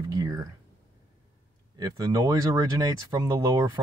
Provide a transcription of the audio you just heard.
Gear. If the noise originates from the lower